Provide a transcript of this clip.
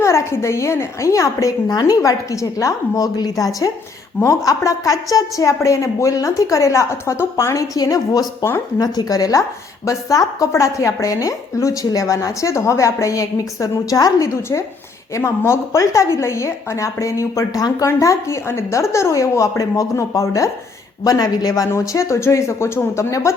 રાખી દઈએ અને અહીંયા આપણે એક નાની વાટકી જેટલા મગ લીધા છે. મગ આપણા કાચા જ છે, આપણે એને બોઇલ નથી કરેલા અથવા તો પાણીથી એને વોશ પણ નથી કરેલા. બસ સાફ કપડાથી આપણે એને લૂછી લેવાના છે. તો હવે આપણે અહીંયા એક મિક્સરનું જાર લીધું છે, એમાં મગ પલટાવી લઈએ અને આપણે એની ઉપર ઢાંકણ ઢાંકી અને દરદરો એવો આપણે મગનો પાવડર બનાવી લેવાનો છે. તો જોઈ શકો છો, હું તમને